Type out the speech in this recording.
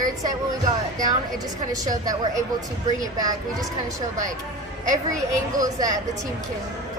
Third set, when we got down, it just kind of showed that we're able to bring it back. We just kind of showed like every angles that the team can.